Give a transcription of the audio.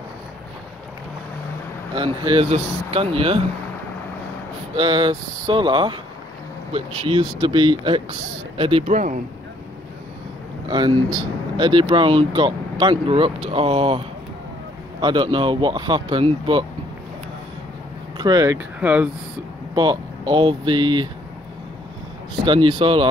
And here's a Scania Solar, which used to be ex Eddie Brown. And Eddie Brown got bankrupt, or I don't know what happened, but Craig has bought all the Scania Solar.